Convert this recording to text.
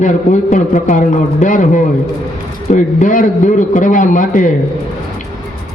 કોઈ પણ પ્રકારનો ડર હોય તો એ ડર દૂર કરવા માટે.